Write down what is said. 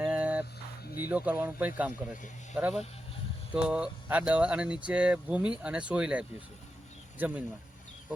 લીલો કરવાનું પણ કામ કરે છે, બરાબર. તો આ દવા અને નીચે ભૂમિ અને સોઇલ આપ્યું છે જમીનમાં.